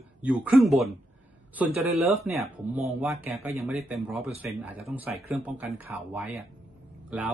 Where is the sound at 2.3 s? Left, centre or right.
Centre.